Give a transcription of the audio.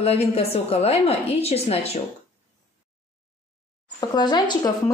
Половинка сока лайма и чесночок. Баклажанчиков мы